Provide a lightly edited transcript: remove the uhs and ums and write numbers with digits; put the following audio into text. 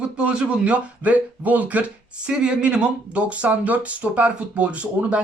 Futbolcu bulunuyor ve Walker seviye minimum 94 stoper futbolcusu. Onu ben